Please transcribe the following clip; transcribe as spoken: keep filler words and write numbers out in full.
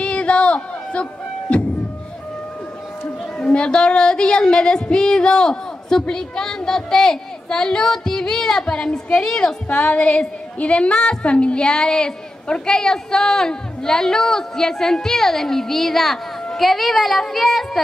Su... De rodillas me despido, suplicándote salud y vida para mis queridos padres y demás familiares, porque ellos son la luz y el sentido de mi vida. ¡Que viva la fiesta!